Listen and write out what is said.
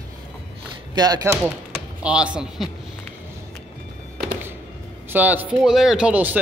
Got a couple. Awesome. So that's 4 there, total